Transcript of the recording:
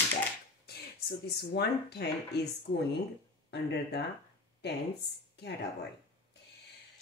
back. So this 110 is going under the tens category.